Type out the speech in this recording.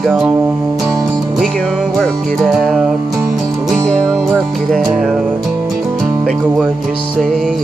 Gone. We can work it out. We can work it out. Think of what you say.